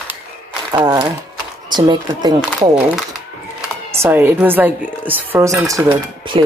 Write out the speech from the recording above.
to make the thing cold. Sorry, it was like frozen to the plate.